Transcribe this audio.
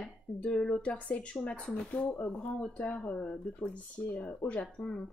De l'auteur Seichu Matsumoto, grand auteur de policiers au Japon.